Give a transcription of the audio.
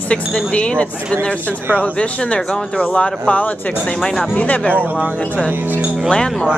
6th and Dean, it's been there since Prohibition. They're going through a lot of politics. They might not be there very long. It's a landmark.